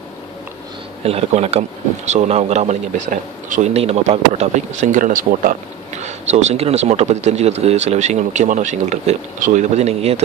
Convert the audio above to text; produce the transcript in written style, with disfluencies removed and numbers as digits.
எல்லாருக்கும் வணக்கம். ஸோ நான் உங்கள் ராமலிங்கம் பேசுகிறேன். ஸோ இன்றைக்கி நம்ம பார்க்க போகிற topic synchronous motor. So synchronous motor பற்றி தெரிஞ்சுக்கிறதுக்கு சில விஷயங்கள், முக்கியமான விஷயங்கள் இருக்குது. ஸோ இதை பற்றி நீங்கள் ஏன்